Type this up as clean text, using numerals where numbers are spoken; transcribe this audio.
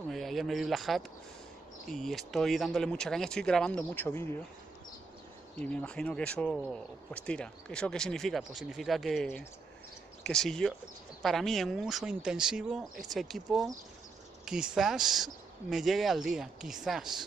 Ayer me vi Black Hat y estoy dándole mucha caña, estoy grabando mucho vídeo y me imagino que eso pues tira. ¿Eso qué significa? Pues significa que si yo, para mí en un uso intensivo, este equipo quizás me llegue al día, quizás.